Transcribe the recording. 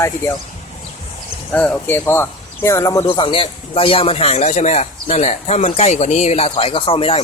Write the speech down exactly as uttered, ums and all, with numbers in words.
ทีเดียว เออโอเคพอเนี่ยเรามาดูฝั่งเนี้ยระยะมันห่างแล้วใช่ไหมล่ะนั่นแหละถ้ามันใกล้กว่านี้เวลาถอยก็เข้าไม่ได้